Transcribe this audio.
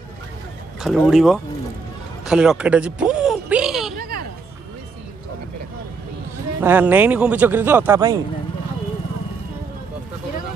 ଖାଲି ଉଡ଼ିବ, ଖାଲି ରକେଟ୍ ଅଛି। ପୁ ପି। ନା ନେଇନି କୁମ୍ଭୀ ଚକ୍ରି ତ ତା ପାଇଁ।